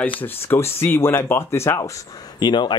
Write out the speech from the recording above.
Just go see when I bought this house. You know, I